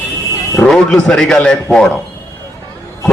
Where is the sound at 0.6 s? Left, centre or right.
Centre.